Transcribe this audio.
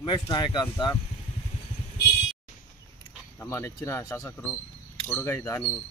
ಉಮೇಶ್ ನಾಯಕ ಅಂತ ನಮ್ಮ ನೆಚ್ಚಿನ ಶಾಸಕರು, ಕೊಡುಗೈ ದಾನಿ.